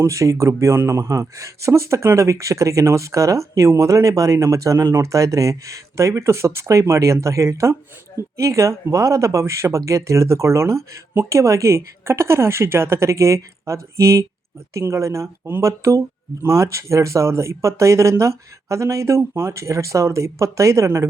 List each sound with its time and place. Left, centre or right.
0.0 s speech: right